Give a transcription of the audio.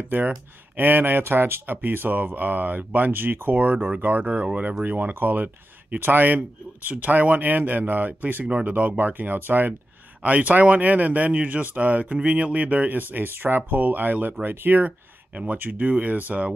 There, and I attached a piece of bungee cord or garter or whatever you want to call it. You tie in, so tie one end, and please ignore the dog barking outside. You tie one end, and then you just conveniently, there is a Straphole eyelet right here. And what you do is